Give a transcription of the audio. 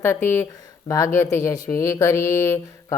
भाग्य तेजस्वी करी.